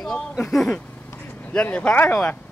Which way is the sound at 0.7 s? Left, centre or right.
Left.